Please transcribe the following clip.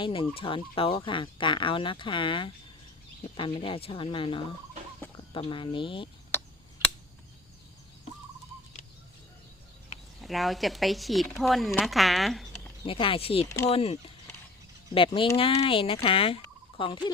1 ช้อนโต๊ะค่ะ กะเอานะคะ ปาไม่ได้เอาช้อนมาเนาะ ก็ประมาณนี้ เราจะไปฉีดพ่นนะคะนี่ค่ะฉีดพ่น แบบง่ายๆนะคะ ของที่